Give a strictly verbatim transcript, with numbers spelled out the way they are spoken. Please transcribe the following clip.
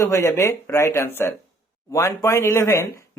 হয়ে যাবে right answer. One point eleven.